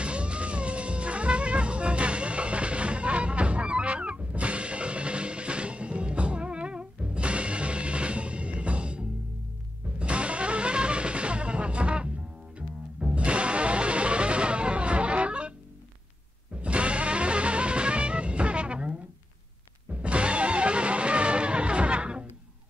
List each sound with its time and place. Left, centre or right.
0.0 s cat: right
9.9 s music: right
16.6 s music: right